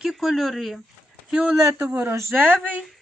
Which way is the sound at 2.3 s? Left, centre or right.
Right.